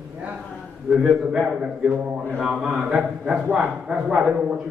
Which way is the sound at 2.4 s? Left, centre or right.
Centre.